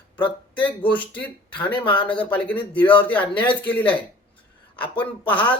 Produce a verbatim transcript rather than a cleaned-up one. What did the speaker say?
प्रत्येक गोष्टीत ठाणे महानगरपालिकेने दिव्यावरती अन्यायच केलेला आहे. आपण पाहाल.